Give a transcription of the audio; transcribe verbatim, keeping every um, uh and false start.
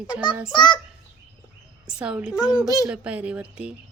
छान असं सावलीत येऊन बसलोय पायरीवरती.